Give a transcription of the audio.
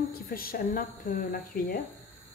كيفاش nappe la cuillère.